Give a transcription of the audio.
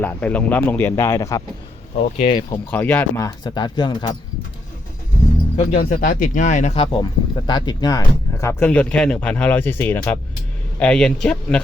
หลานไปลงร่ำโรงเรียนได้นะครับ โอเค ผมขออนุญาตมาสตาร์ทเครื่องนะครับ เครื่องยนต์สตาร์ทติดง่ายนะครับผมสตาร์ทติดง่ายนะครับ เครื่องยนต์แค่ 1,500 ซีซีนะครับ แอร์เย็นเจี๊ยบนะ